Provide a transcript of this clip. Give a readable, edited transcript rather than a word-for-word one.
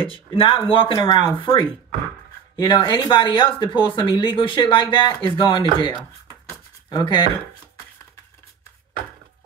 Not walking around free. You know, anybody else to pull some illegal shit like that is going to jail. Okay?